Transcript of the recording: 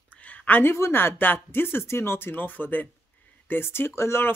And even at that, this is still not enough for them. There's still a lot of